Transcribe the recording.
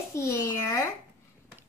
Year.